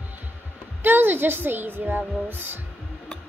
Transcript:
Those are just the easy levels.